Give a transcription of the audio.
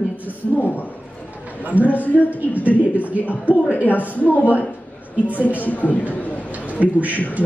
Снова. В разлет и вдребезги опора и основа, и цепь секунд, бегущих.